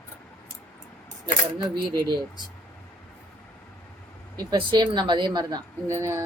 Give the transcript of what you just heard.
இந்த பாருங்க, we ready ஆயிடுச்சு. இப்போ சேம் நம்ம அதே மாதிரி தான். இங்கே.